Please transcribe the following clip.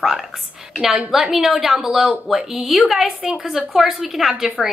Products. Now let me know down below what you guys think, because of course we can have differing